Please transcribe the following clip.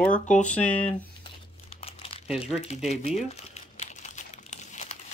Torkelson, his rookie debut.